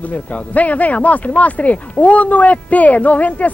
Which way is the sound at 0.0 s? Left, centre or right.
Left.